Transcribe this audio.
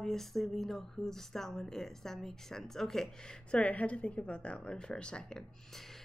Obviously, we know who that one is. That makes sense. Okay, sorry, I had to think about that one for a second.